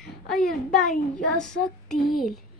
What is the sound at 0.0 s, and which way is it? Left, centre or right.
A woman's voice, centre.